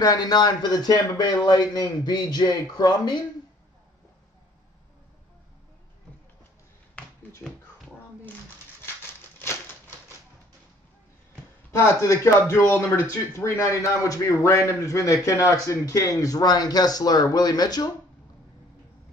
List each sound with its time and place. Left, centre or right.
0.0 s speech: left
8.8 s a sound: left
11.7 s a man's voice: left